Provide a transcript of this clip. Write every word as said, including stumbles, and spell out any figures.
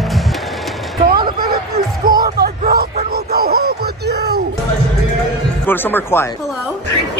Donovan, if you score, my girlfriend will go home with you! Go to somewhere quiet. Hello?